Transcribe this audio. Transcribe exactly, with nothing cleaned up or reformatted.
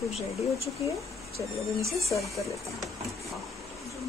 Ready हो चुकी है। चलिए अब हम इसे सर्व कर लेते हैं।